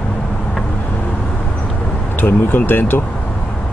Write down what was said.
Estoy muy contento.